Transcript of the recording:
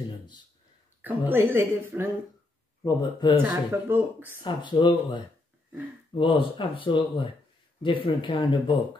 Completely different Robert Percy. Type of books. Absolutely. Was absolutely different kind of book.